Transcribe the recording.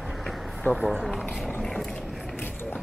Ito po.